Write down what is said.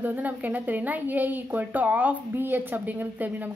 வந்து நமக்கு என்ன தெரியும்னா A equal to half BH அப்படிங்கிறது தெரியும் நமக்கு.